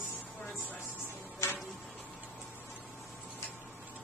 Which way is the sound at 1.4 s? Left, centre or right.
Left.